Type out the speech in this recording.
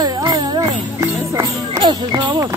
Ay, ay, ay. Eso. Eso, vamos.